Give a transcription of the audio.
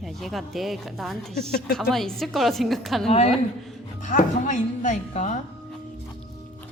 야, 얘가 나한테 씨, 가만히 있을 거라 생각하는 거야? 아유, 다 가만히 있는다니까.